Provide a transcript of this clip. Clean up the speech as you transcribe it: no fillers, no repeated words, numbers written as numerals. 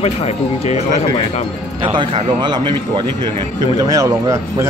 ไปถ่ายพุงเจ๊เขาทำไมตั้ม ถ้าตอนขาลงแล้วเราไม่มีตั๋วนี่คือไง คือมันจะไม่ให้เราลงเลย ไม่ใช่